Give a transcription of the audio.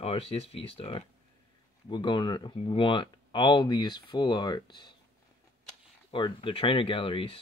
Arceus VSTAR. We want all these full arts, or the trainer galleries.